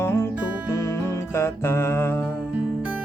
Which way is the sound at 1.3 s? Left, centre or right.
Left.